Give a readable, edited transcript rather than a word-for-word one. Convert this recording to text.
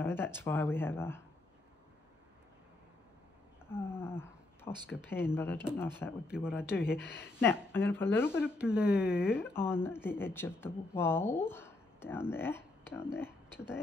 That's why we have a Posca pen, but I don't know if that would be what I do here. Now, I'm going to put a little bit of blue on the edge of the wall, down there, to there.